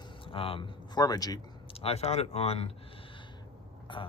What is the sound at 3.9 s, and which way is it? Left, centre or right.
Burping, centre.